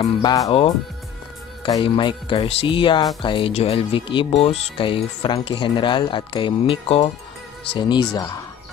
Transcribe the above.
Quiambao, kay Mike Garcia, kay Joel Vic Ibos, kay Frankie General at kay Miko Ceniza.